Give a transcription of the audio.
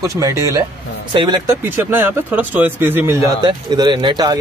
कुछ मटेरियल है, सही भी लगता है। पीछे अपना यहाँ पे थोड़ा स्टोरेज स्पेस भी मिल जाता है। इधर नेट आ